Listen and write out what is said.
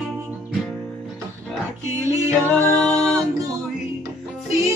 Akili yangu.